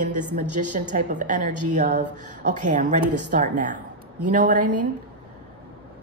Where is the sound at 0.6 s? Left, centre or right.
Right.